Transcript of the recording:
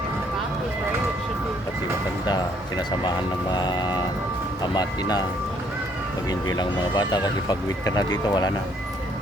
Pati matanda, sinasamahan ng mga ama at ina. Pag-enjoy lang ang mga bata kasi pag winter na dito, wala na.